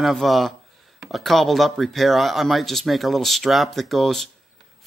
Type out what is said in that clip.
Of a cobbled up repair. I might just make a little strap that goes